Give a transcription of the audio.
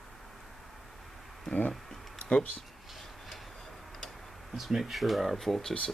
Oops. Let's make sure our voltage